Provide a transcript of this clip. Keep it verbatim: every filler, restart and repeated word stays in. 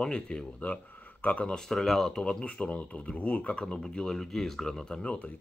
Помните его, да? Как оно стреляло то в одну сторону, то в другую, как оно будило людей из гранатомета.